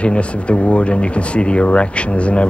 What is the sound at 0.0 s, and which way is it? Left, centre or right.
Speech, left.